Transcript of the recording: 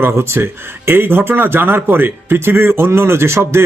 হচ্ছে। এই ঘটনা জানার পরে পৃথিবীর অন্যান্য যেসব দেশ